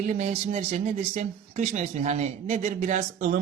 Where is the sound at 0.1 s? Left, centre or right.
Right.